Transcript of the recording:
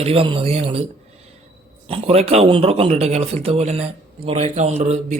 വന്നത് ഞങ്ങൾ. കുറേ കൗണ്ടറൊക്കെ ഉണ്ട് കേട്ടോ, ഗൾഫിലത്തെ പോലെ തന്നെ കുറേ കൗണ്ടർ.